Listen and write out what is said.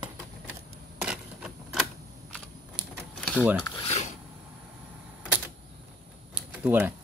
Tua này. Tua này.